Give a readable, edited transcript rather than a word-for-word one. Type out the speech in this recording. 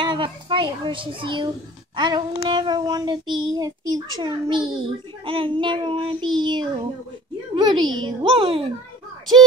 Have a fight versus you. I don't never want to be a future me, and I never want to be you. Ready? 1, 2.